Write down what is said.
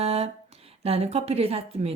나는 커피를 샀습니다.